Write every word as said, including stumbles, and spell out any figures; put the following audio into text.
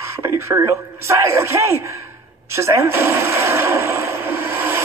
Are you for real? Say it! Okay! Shazam?